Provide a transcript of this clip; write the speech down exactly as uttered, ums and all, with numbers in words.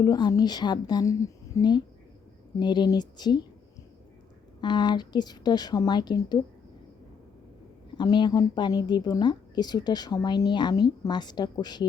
আমি সাবধানে নেড়ে নিচ্ছি। আর কিছুটা সময় কিন্তু আমি এখন পানি দিব না, কিছুটা সময় নিয়ে আমি মাছটা কষিয়ে।